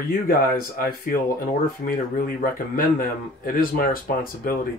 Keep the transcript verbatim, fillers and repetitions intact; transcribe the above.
For you guys, I feel in order for me to really recommend them, it is my responsibility.